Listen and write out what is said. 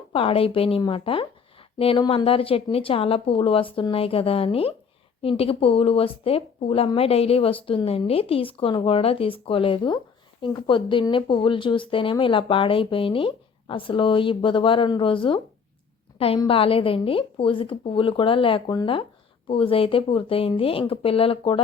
పాడైపోయినాయి అన్నమాట. నేను మందార చెట్టుని చాలా పువ్వులు వస్తున్నాయి కదా అని ఇంటికి పువ్వులు వస్తే పూల అమ్మాయి డైలీ వస్తుందండి, తీసుకొని కూడా తీసుకోలేదు. ఇంక పొద్దున్నే పువ్వులు చూస్తేనేమో ఇలా పాడైపోయినాయి. అసలు ఈ బుధవారం రోజు టైం బాగాలేదండి. పూజకి పువ్వులు కూడా లేకుండా పూజ అయితే పూర్తయింది. ఇంక పిల్లలకు కూడా.